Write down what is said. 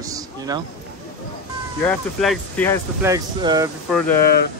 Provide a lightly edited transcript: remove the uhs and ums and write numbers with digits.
You know? You have to flex, he has to flex before the